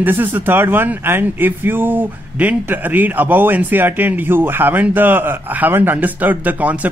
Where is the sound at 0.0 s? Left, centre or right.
Right.